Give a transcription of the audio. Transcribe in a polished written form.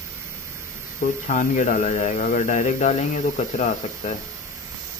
इसको छान के डाला जाएगा, अगर डायरेक्ट डालेंगे तो कचरा आ सकता है।